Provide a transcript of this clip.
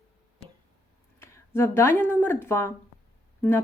Завдання номер 2.